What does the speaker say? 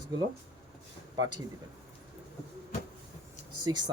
গুলো পাঠিয়ে দিবেন। 6।